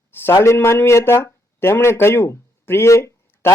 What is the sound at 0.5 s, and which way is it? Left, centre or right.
Speech, left.